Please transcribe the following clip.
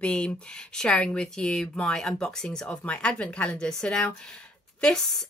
Be sharing with you my unboxings of my advent calendars. So now this